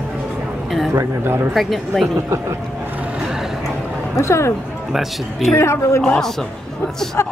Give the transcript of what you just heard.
And a pregnant daughter. Pregnant lady. That should be turned out really well. Awesome. That's